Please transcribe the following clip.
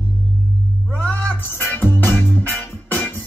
Roxanne.